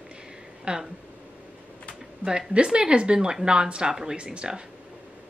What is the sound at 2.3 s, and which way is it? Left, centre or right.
Speech, right.